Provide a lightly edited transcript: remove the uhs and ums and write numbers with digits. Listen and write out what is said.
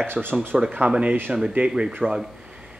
Or some sort of combination of a date rape drug.